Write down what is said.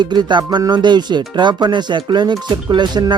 Degree તાપમાન નોંધાયું છે. ટ્રફ અને સાયક્લોનિક સર્ક્યુલેશનના.